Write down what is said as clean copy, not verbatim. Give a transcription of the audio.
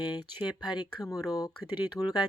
주의 팔이 크므로 그들이 돌같이.